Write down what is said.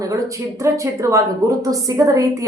ಛಿದ್ರ ಛಿದ್ರವಾಗಿ ಗುರುತು ಸಿಗದ ರೀತಿ.